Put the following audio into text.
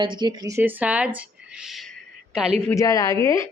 আজকে ক্রিসের সাজ, কালী পূজার আগে।